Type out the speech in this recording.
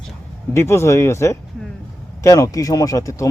Divorce হয়ে গেছে? কেন, কি সমস্যা?